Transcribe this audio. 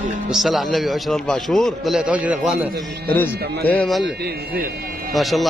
بالصلاة على النبي. عشر 4 شهور طلعت عشر يا اخوانا رزق. إيه يا معلم، ما شاء الله.